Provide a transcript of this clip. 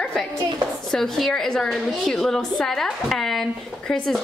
Perfect. So here is our cute little setup, and Chris is